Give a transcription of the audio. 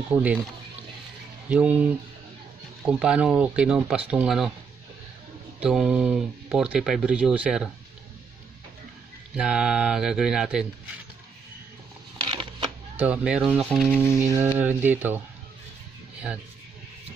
Kunin yung kung paano kinompas tong ano, tong 45 reducer na gagawin natin. Ito, meron akong rin dito. Yan.